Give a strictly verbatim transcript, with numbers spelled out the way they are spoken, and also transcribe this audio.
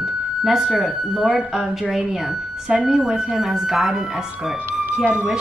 Nestor, lord of Geranium, sent me with him as guide and escort. He had wished.